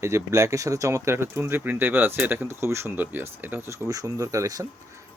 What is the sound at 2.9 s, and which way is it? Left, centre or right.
Speech, right.